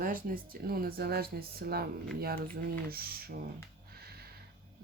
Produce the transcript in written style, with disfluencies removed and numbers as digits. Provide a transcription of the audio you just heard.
Незалежність, ну, незалежність села, я розумію, що.